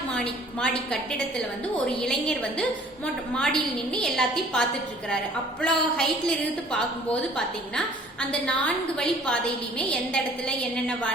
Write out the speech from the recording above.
மாடி கட்டிடத்துல வந்து ஒரு இளைஞர் வந்து மாடியில் நின்று எல்லாத்தையும் பார்த்துட்டு இருக்கிறாரு. அவ்வளோ ஹைட்ல இருந்து பார்க்கும்போது பார்த்தீங்கன்னா அந்த 4 வழி பாதையிலையுமே எந்த இடத்துல என்னென்ன